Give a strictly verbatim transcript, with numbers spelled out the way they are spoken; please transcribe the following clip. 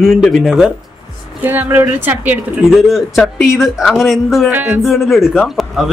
Vinegar. നമ്മളിവിടെ ഒരു ചട്ടി എടുത്തിട്ടുണ്ട്. ഇതൊരു ചട്ടി, ഇത് അങ്ങനെ എന്ത് എന്ത് വേണേലും എടുക്കാം.